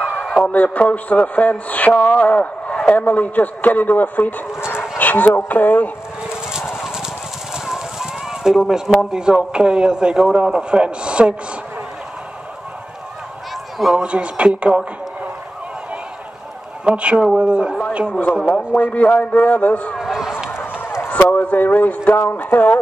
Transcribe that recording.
On the approach to the fence, Emily just getting to her feet. She's okay. Little Miss Monty's okay as they go down to fence 6. Rosie's Peacock. Not sure whether John was a long way behind the others. So as they race downhill.